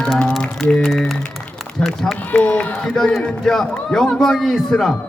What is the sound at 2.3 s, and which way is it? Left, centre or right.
Speech, left.